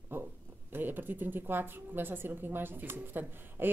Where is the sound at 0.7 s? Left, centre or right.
Right.